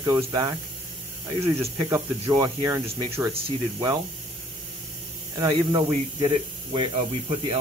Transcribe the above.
Goes back. I usually just pick up the jaw here and just make sure it's seated well. And even though we did it, we put the